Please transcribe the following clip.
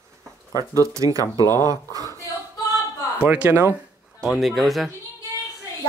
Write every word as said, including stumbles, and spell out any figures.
Quarto do Trinca Bloco. Por que não? Ó, o negão já...